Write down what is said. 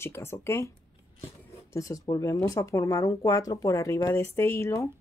Chicas, ¿ok? Entonces volvemos a formar un 4 por arriba de este hilo.